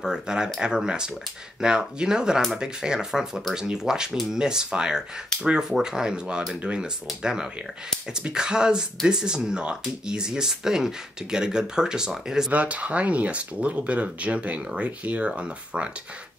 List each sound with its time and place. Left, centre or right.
0.0 s speech: centre
12.4 s speech: right